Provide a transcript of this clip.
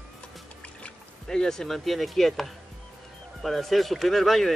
Ella se mantiene quieta para hacer su primer baño.